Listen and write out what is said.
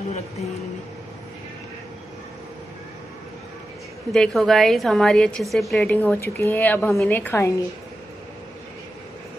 रखते हैं इनमें। देखो गाइस, हमारी अच्छे से प्लेटिंग हो चुकी है। अब हम इन्हें खाएंगे।